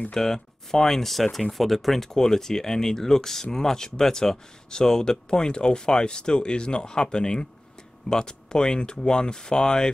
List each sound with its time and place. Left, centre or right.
0.1 s speech: centre